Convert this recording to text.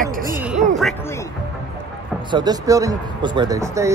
Prickly. So this building was where they stayed.